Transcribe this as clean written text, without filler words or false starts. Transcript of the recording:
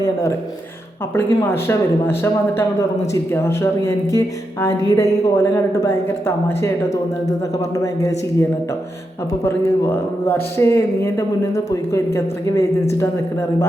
പറയും. അപ്പോഴേക്കും വർഷ വരും. വർഷ വന്നിട്ട് അങ്ങ് തുടങ്ങും ചിരിക്കുക. വർഷ പറയും, എനിക്ക് ആൻറ്റിയുടെ ഈ കോലം കണ്ടിട്ട് ഭയങ്കര തമാശയായിട്ടാണ് തോന്നുന്നത് എന്നൊക്കെ പറഞ്ഞ് ഭയങ്കര ചിരിയാണ് കേട്ടോ. അപ്പോൾ പറയും, വർഷേ നീ എന്റെ മുന്നിൽ നിന്ന് പോയിക്കോ, എനിക്ക് അത്രയ്ക്ക് വേദനിച്ചിട്ടാണ് നിൽക്കണത് പറയുമ്പോൾ.